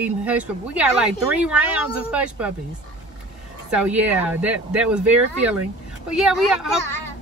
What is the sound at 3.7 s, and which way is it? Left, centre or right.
Speech, centre.